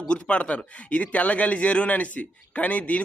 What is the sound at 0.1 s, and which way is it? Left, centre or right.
A man's voice, left.